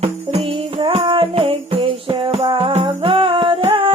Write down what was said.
झाले केशवा घर.